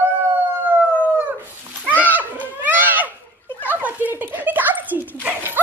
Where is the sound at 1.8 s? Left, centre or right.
Right.